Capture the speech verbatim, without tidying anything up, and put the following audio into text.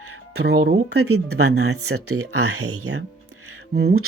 Пророка від дванадцяти Агея, муч.